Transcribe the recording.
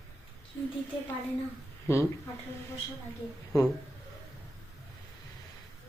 কি দিতে পারে না? হুম। 18 বছর আগে। হুম।